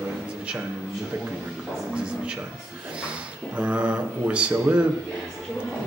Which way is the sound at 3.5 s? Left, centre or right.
Centre.